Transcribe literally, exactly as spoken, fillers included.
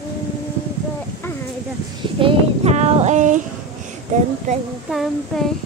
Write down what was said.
你最爱的黑桃 A，噔噔干杯。